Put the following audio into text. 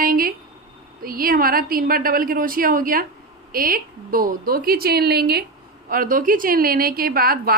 आएंगे। तो ये हमारा 3 बार डबल क्रोशिया हो गया। 1 2, 2 की चेन लेंगे और 2 की चेन लेने के बाद।